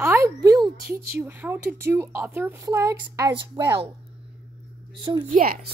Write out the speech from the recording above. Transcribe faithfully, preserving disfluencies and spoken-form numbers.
I will teach you how to do other flags as well. So yes.